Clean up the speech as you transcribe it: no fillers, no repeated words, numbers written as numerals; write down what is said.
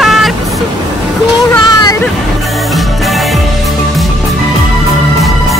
Cool ride!